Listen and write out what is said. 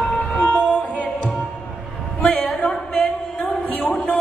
มองเห็น แม่รถเบนซ์นึกหิวน